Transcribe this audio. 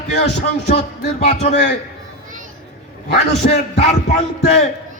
জাতীয় সংসদ নির্বাচনে মানুষের দ্বারপ্রান্তে।